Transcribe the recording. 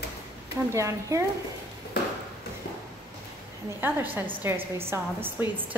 Come down here. And the other set of stairs we saw, this leads to